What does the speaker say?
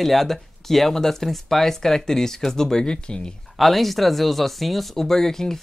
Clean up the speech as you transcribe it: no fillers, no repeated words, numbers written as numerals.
Grelhada, que é uma das principais características do Burger King. Além de trazer os ossinhos, o Burger King